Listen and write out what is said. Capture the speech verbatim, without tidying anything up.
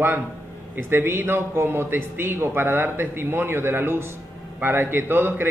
Juan. Este vino como testigo para dar testimonio de la luz, para que todos